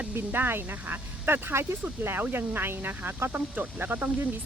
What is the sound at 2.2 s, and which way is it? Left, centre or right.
Speech, right.